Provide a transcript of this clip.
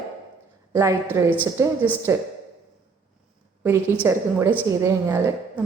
Lighter വെച്ചിട്ട് just ഉരുക്കി ചേർക്കും കൂടെ ചെയ്ത് കഴിഞ്ഞാൽ.